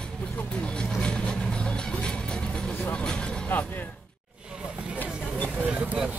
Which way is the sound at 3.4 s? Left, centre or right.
Left.